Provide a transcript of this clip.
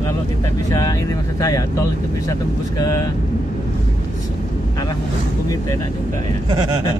Kalau kita bisa, ini maksud saya, tol itu bisa tembus ke arah Munggung itu enak juga ya.